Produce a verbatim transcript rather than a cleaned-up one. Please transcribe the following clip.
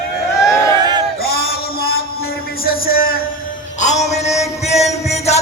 দল মত নির্বিশেষে আওয়ামী লীগ, বিএনপি।